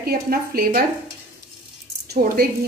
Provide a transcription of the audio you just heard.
कि अपना फ्लेवर छोड़ दे घी।